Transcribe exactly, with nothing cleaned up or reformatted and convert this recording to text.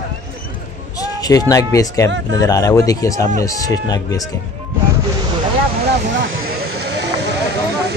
Sheshnag base camp नज़र आ रहा है, वो देखिए सामने शेषनाग बेस कैंप।